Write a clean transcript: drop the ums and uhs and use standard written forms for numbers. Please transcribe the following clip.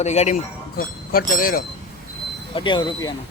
ગાડીમાં ખર્ચો કર્યો 28 રૂપિયાનો.